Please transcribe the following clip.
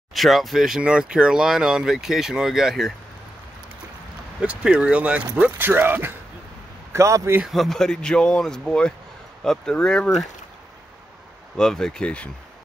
Trout fishing North Carolina on vacation. What we got here? Looks to be a real nice brook trout. Copy, my buddy Joel and his boy up the river. Love vacation.